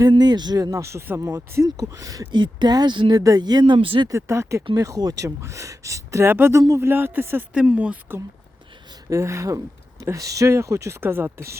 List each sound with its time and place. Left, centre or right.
0.0 s speech: right
1.6 s speech: right
2.3 s speech: right
3.2 s speech: right
4.1 s speech: right
4.7 s speech: right
6.2 s speech: right
6.6 s speech: right
6.8 s speech: right
7.5 s speech: centre
9.0 s speech: right
11.0 s speech: right